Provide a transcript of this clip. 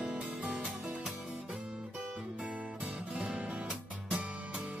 (no speech)